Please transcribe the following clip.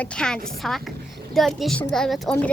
Kendi salak. 4 yaşında, evet, 11.